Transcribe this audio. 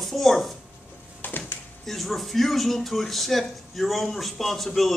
Fourth is refusal to accept your own responsibility.